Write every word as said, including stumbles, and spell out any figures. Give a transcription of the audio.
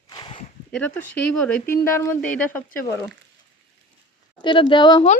এটা তো সেই বড়, এই তিনটার মধ্যে এটা সবচেয়ে বড়। তো এটা দেওয়া হন।